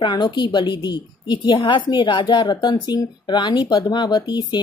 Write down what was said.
प्राणों की बलि दी। इतिहास में राजा रतन सिंह, रानी पद्मावती,